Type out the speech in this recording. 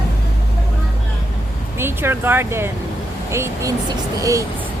Nature Garden, 1868.